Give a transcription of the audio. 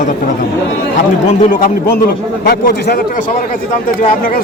হাজার টাকা দাম। আপনি বন্ধু লোক, আপনি বন্ধু লোক ভাই। 25,000 টাকা সবার কাছে দাম চাইছি, আপনার কাছে।